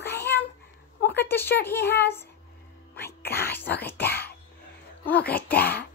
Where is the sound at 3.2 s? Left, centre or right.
Left.